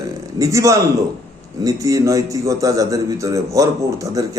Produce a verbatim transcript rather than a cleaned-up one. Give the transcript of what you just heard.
নীতিবান লোক, নীতি নৈতিকতা যাদের ভিতরে ভরপুর, তাদেরকে।